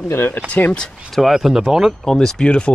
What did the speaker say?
I'm going to attempt to open the bonnet on this beautiful